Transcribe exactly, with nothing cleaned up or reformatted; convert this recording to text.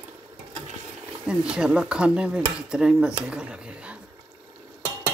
इंशाल्लाह खाने में भी इतना ही मज़े का लगेगा।